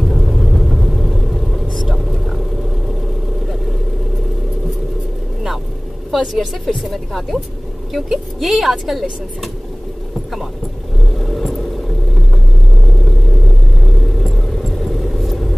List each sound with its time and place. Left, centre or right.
0.1 s vehicle: centre
6.1 s a woman's voice: centre
11.1 s vehicle: centre
14.2 s vehicle: centre